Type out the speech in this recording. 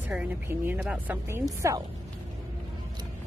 Her an opinion about something. So.